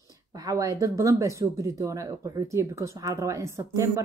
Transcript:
Waxaa waaye dad badan baa soo geli doona oo qaxootiya, because waxaa la rabaa in September.